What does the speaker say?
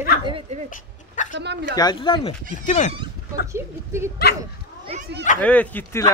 Evet. Tamam Bilal. Geldiler mi? Gitti mi? Bakayım, gitti gitti. Hepsi gitti. Evet, gittiler.